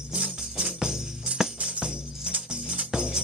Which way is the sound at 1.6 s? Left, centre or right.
Right.